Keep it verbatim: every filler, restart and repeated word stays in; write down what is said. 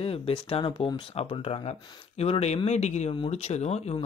பெஸ்ட்டான போம்ஸ் அப்படின்றாங்க. இவரோட எம்ஏ டிகிரி முடித்ததும் இவங்க.